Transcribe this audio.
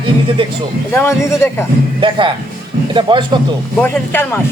কি নিজে দেখছো? এটা আমার নিজে দেখা। দেখা। এটা বয়স কত? বয়স আছে 4 মাস।